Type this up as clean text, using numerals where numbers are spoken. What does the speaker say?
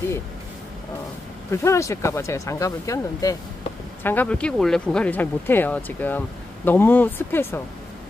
불편하실까봐 제가 장갑을 꼈는데, 장갑을 끼고 원래 분갈이를 잘 못해요. 지금 너무 습해서.